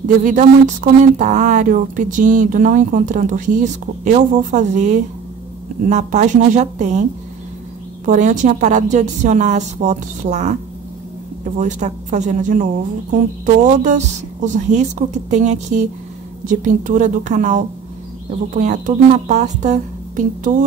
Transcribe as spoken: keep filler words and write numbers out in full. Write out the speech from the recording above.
Devido a muitos comentários pedindo, não encontrando risco, eu vou fazer, na página já tem, porém eu tinha parado de adicionar as fotos lá. Eu vou estar fazendo de novo, com todos os riscos que tem aqui de pintura do canal. Eu vou pôr tudo na pasta pintura.